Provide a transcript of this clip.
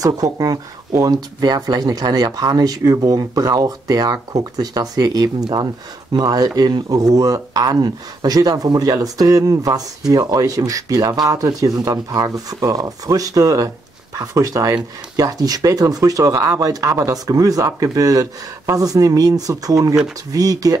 Zu gucken, und wer vielleicht eine kleine Japanisch-Übung braucht, der guckt sich das hier eben dann mal in Ruhe an. Da steht dann vermutlich alles drin, was hier euch im Spiel erwartet. Hier sind dann ein paar Früchte ein, ja, die späteren Früchte eurer Arbeit, aber das Gemüse abgebildet, was es in den Minen zu tun gibt, wie